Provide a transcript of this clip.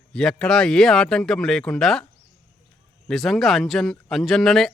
ఎక్కడా ఏ ఆటంకం లేకుండా నిజంగా అంజన్ననే.